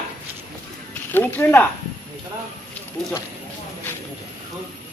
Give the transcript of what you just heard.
നിനക്കുണ്ടാ? നിച്ചോ.